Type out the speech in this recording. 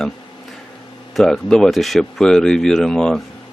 Так, давайте ще перевіримо.